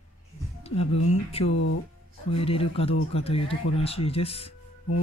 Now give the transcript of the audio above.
多分今日越えれるかどうかというところらしいです。